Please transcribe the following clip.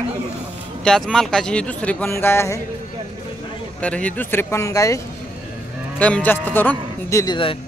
त्याच मालकाची ही दुसरी पण गाय आहे. तर ही दुसरी पण गाय कमी जास्त करून दिली जाईल.